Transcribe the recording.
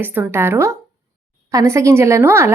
వేస్తుంటారు. పనస గింజలను అలా.